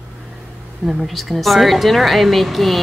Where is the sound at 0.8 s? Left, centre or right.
Centre.